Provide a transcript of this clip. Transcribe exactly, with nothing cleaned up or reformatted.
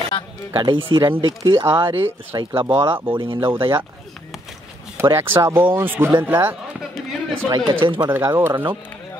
கடைசி ரெண்டுக்கு ஆறு. ஸ்ட்ரைக்கில் பாலா, பவுலிங் இல்லை உதயா. ஒரு extra bounce good லென்த்தில் ஸ்ட்ரைக்கை சேஞ்ச் பண்ணுறதுக்காக ஒரு ரன் அவுட்.